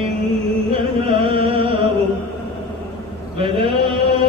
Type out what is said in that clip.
النهار. بلى.